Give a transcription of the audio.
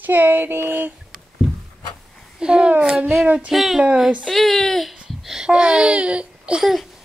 Charity. Oh, a little too close. Hi.